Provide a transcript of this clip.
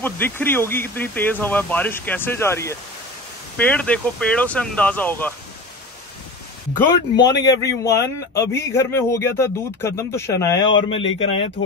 वो दिख रही होगी कितनी तेज हवा है, बारिश कैसे जा रही है। पेड़ देखो, पेड़ों से अंदाजा होगा। Good morning everyone. अभी घर में हो गया था दूध खत्म, तो शनाया और मैं लेकर आए।